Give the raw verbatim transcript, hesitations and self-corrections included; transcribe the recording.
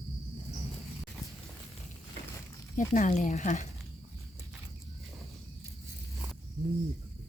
เฮ็ดนาแลค่ะ นี่